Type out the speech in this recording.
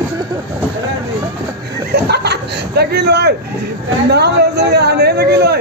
शकील भाई नाम है उसका, नहीं शकील भाई।